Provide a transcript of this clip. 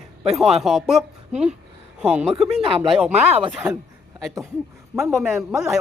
ไปฮอดห้องปุ๊บหึห้องมันคือมีน้ำไหลออกมาว่าซั่นไอ้ตรงมันบ่แม่นมันไหล